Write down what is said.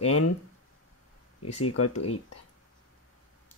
N is equal to 8.